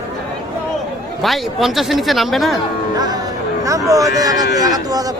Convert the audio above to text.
ভাই, 50-এর নিচে নামবে না? নামবো হয়তো 1-2 হাজার।